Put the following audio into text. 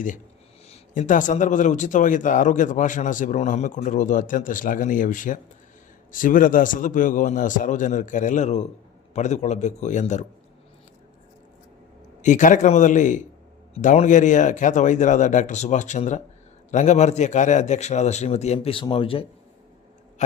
ಇದೆ. ಇಂತಹ ಸಂದರ್ಭದಲ್ಲಿ ಉಚಿತವಾಗಿ ಆರೋಗ್ಯ ತಪಾಸಣಾ ಶಿಬಿರವನ್ನು ಹಮ್ಮಿಕೊಂಡಿರುವುದು ಅತ್ಯಂತ ಶ್ಲಾಘನೀಯ ವಿಷಯ. ಶಿಬಿರದ ಸದುಪಯೋಗವನ್ನು ಸಾರ್ವಜನಿಕರೆಲ್ಲರೂ ಪಡೆದುಕೊಳ್ಳಬೇಕು ಎಂದರು. ಈ ಕಾರ್ಯಕ್ರಮದಲ್ಲಿ ದಾವಣಗೆರೆಯ ಖ್ಯಾತ ವೈದ್ಯರಾದ ಡಾಕ್ಟರ್ ಸುಭಾಷ್ ಚಂದ್ರ, ರಂಗಭಾರತಿಯ ಕಾರ್ಯ ಅಧ್ಯಕ್ಷರಾದ ಶ್ರೀಮತಿ MP Suma Vijay.